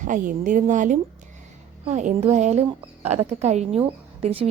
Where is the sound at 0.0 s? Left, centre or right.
Right.